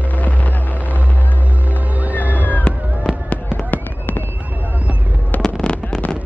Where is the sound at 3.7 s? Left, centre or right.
Left.